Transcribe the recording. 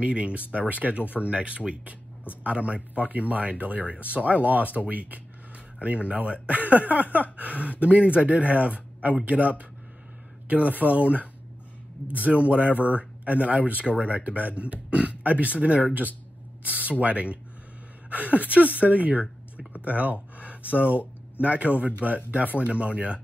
Meetings that were scheduled for next week. I was out of my fucking mind, delirious. So I lost a week. I didn't even know it. The meetings I did have, I would get up, get on the phone, Zoom, whatever, and then I would just go right back to bed. I'd be sitting there just sweating. Just sitting here. It's like, what the hell? So not COVID, but definitely pneumonia.